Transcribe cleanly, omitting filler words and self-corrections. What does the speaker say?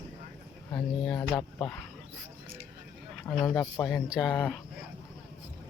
आणि आज आप्पा, आनंद आप्पा यांच्या.